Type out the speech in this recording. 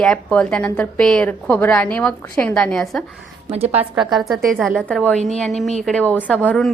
Apple, त्यानंतर पेर, खोबरं आणि मग शेंगदाणे, असं म्हणजे 5 प्रकारचं ते झालं. तर वहिनी आणि मी इकडे वौसा भरून.